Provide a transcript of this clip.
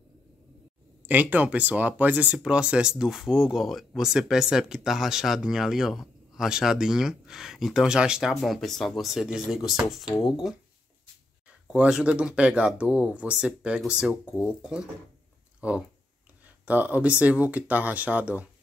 Então, pessoal, após esse processo do fogo, ó, você percebe que tá rachadinho ali, ó, rachadinho. Então já está bom, pessoal. Você desliga o seu fogo. Com a ajuda de um pegador, você pega o seu coco, ó. Tá, observou que tá rachado, ó.